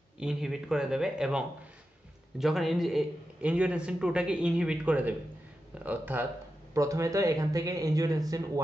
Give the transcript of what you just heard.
Inhibit করে দেবে। এবং যখন এনজিওটেনসিন 2টাকে ইনহিবিট করে দেবে, অর্থাৎ প্রথমে তো এখান থেকে এনজিওটেনসিন